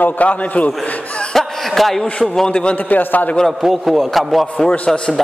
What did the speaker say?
O carro, né, tio Lucas? Caiu um chuvão, teve uma tempestade agora há pouco, acabou a força, a cidade.